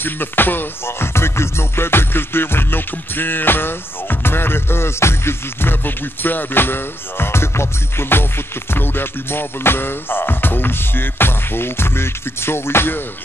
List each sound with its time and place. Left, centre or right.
0.0 s music: left